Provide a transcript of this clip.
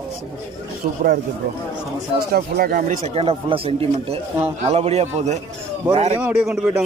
சூப்பராக இருக்குது bro. First half ஃபுல்லாக comedy, second half ஃபுல்லாக சென்டிமெண்ட்டு, நல்லபடியாக போகுது. போர் அடிக்காம அப்படியே கொண்டு போயிட்டாங்க.